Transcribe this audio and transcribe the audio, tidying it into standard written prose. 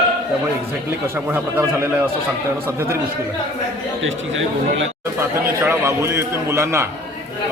त्यामुळे एक्झॅक्टली कशामुळे हा प्रकार झालेला आहे असं सांगता येणं सध्या तरी मुश्किल आहे. टेस्टिंगसाठी बोलवलं. प्राथमिक शाळा वाघोली येथील मुलांना.